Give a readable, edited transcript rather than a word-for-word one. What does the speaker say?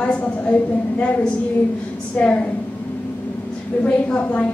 Eyes flutter open, and there is you, staring. We wake up lying.